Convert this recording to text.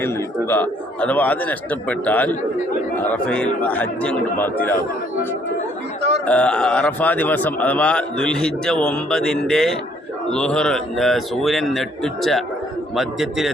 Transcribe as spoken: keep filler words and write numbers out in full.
നിൽക്കുക. അഥവാ അത് നഷ്ടപ്പെട്ടാൽ അറഫയിൽ ഹജ്ജ് അങ്ങോട്ട് ബാത്തിലാകും. അറഫ ദിവസം അഥവാ ദുൽഹിജ്ജ ഒമ്പതിന്റെ ളുഹർ, സൂര്യൻ നെട്ടുച്ച മധ്യത്തിൽ.